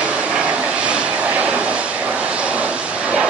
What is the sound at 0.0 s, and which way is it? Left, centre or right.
Vehicle, right.